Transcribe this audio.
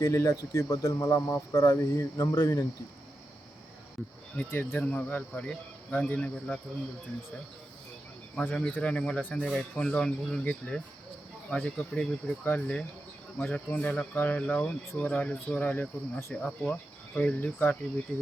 केलेल्या चुकीबद्दल मला माफ करावे ही नम्र विनंती. नितेश धर्मा गालफाडे, गांधीनगर, लातूरून बोलतो मी सर. माझ्या मित्राने मला संध्याकाळी फोन लावून बोलून घेतले. माझे कपडे बिपडे काढले, माझ्या तोंडाला काळं लावून चोर आले चोर आले करून असे अफवा फैलली, काठी बिटी.